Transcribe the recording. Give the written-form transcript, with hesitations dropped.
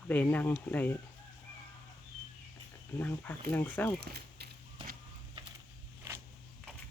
ได้นั่งพักนั่งเซา